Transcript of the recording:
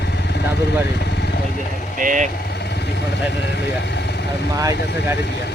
দাদুর বাড়ি। ওই যে ব্যাগ লইয়া, আর মা আইতাছে গাড়ি দিয়া।